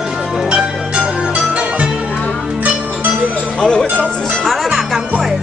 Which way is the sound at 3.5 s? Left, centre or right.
Centre.